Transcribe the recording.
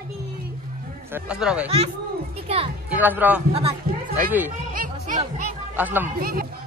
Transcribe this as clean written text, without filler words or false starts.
Kelas berapa? Kelas 3. Ini kelas berapa? 4. Lagi. Kelas 6.